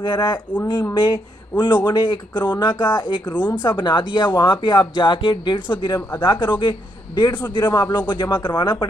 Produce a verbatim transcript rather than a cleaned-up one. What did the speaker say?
वगैरह है, उनमें उन लोगों ने एक कोरोना का एक रूम सा बना दिया है। वहाँ पे आप जाके डेढ़ सौ दिरहम अदा करोगे, डेढ़ सौ दिरहम आप लोगों को जमा करवाना पड़ेगा।